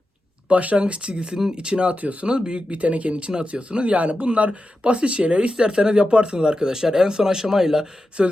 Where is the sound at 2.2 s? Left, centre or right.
Right.